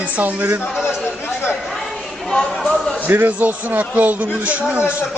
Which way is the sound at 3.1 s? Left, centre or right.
Right.